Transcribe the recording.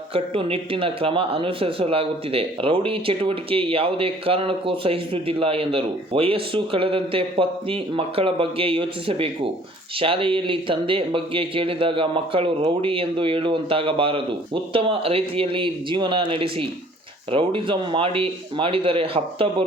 ಕಟ್ಟುನಿಟ್ಟಿನ ಕ್ರಮ ಅನುಸರಿಸಲಾಗುತ್ತಿದೆ. ರೌಡಿ ಚಟುವಟಿಕೆ ಯಾವುದೇ ಕಾರಣಕ್ಕೂ ಸಹಿಸುವುದಿಲ್ಲ ಎಂದರು. ವಯಸ್ಸು ಕಳೆದಂತೆ ಪತ್ನಿ, ಮಕ್ಕಳ ಬಗ್ಗೆ ಯೋಚಿಸಬೇಕು. ಶಾಲೆಯಲ್ಲಿ ತಂದೆ ಬಗ್ಗೆ ಕೇಳಿದಾಗ ಮಕ್ಕಳು ರೌಡಿ ಎಂದು ಹೇಳುವಂತಾಗಬಾರದು. ಉತ್ತಮ ರೀತಿಯಲ್ಲಿ ಜೀವನ ನಡೆಸಿ. ರೌಡಿಸಂ ಮಾಡಿದರೆ ಹಪ್ತಾ.